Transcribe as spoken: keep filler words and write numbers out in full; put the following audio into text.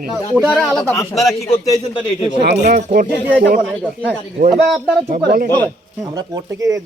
ওটার আলাদা বিষয়। আপনারা কি করতে চাইছেন তাহলে এটাই বলেন। আমরা কোর্ট জি, জি, এটা বলেন, এটা। হ্যাঁ। আবার আপনারা চুপ করেন সবাই। আমরা কোর্ট থেকে।